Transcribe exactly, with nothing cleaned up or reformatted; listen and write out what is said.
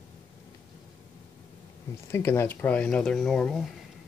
I'm thinking that's probably another normal.